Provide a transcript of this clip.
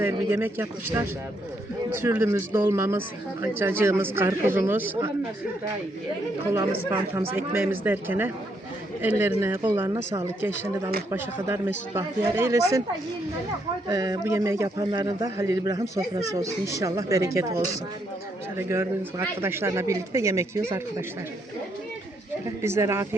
Bir yemek yapmışlar. Türlümüz, dolmamız, cacığımız, karpuzumuz, kolamız, fantamız, ekmeğimiz derkene ellerine, kollarına sağlık. Gençlerine de Allah başa kadar mesut bahtiyar eylesin. Bu yemeği yapanların da Halil İbrahim sofrası olsun. İnşallah bereket olsun. Şöyle gördüğünüz gibi arkadaşlarla birlikte yemek yiyoruz arkadaşlar. Bizlere afiyet.